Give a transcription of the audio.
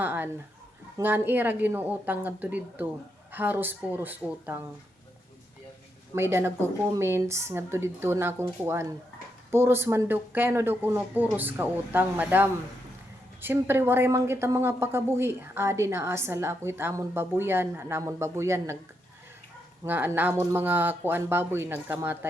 Nga an ira ginuutang ngadto didto, haros puros utang. May-ada nagko-comments ngadto didto na akon kuan. Puros man daw, kay ano daw kuno puros ka utang, madam? Siyempre, waray man kita mga pakabuhi. Adi naasa la ako hit amon babuyan, an amon babuyan, nga an amon mga kuan baboy nagkamatay.